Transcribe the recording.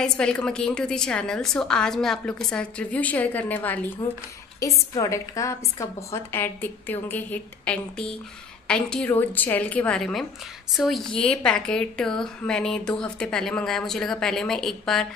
Guys, welcome again to the channel. So आज मैं आप लोग के साथ रिव्यू शेयर करने वाली हूँ इस प्रोडक्ट का। आप इसका बहुत ऐड देखते होंगे, hit anti rose jail के बारे में। सो ये पैकेट मैंने 2 हफ्ते पहले मंगाया। मुझे लगा पहले मैं एक बार